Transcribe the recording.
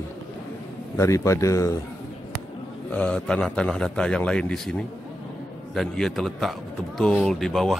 Daripada tanah-tanah datar yang lain di sini, dan ia terletak betul-betul di bawah.